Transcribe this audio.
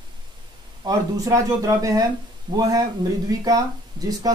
और दूसरा जो द्रव्य है वो है मृद्विका, जिसका